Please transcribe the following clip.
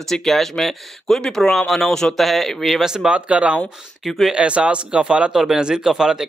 Cash में कोई भी प्रोग्राम अनाउंस होता है, ये वैसे बात कर रहा हूँ क्योंकि एहसास कफ़ालत और बेनज़ीर कफ़ालत।